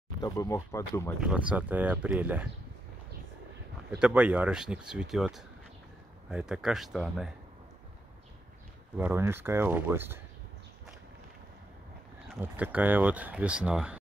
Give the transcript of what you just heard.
Кто бы мог подумать, 20 апреля. Это боярышник цветет, а это каштаны. Воронежская область. Вот такая вот весна.